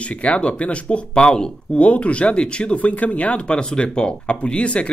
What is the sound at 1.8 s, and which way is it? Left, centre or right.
Speech, left.